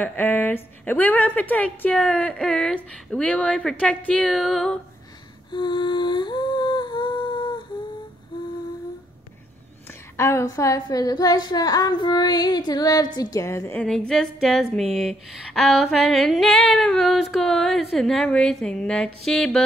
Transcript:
Earth. And we will protect your earth. We will protect you. I will fight for the place where I'm free to live together and exist as me. I will find her name and rose quartz and everything that she believes.